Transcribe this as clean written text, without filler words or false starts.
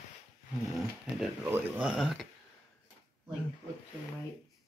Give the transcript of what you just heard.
I didn't really look. Like, look to the right.